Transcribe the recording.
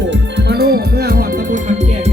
มโนเมื่อหอดตำบลมันแก่ง